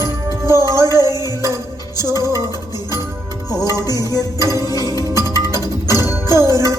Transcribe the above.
വാഴയില ചോർത്തി ഓടിയെത്തി. കരു.